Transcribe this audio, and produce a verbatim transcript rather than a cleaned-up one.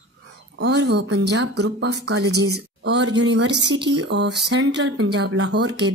और वो Punjab group of colleges और university of central Punjab Lahore के।